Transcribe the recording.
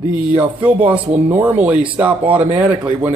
The FiLBOSS will normally stop automatically when